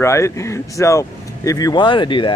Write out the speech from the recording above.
Right? So if you want to do that,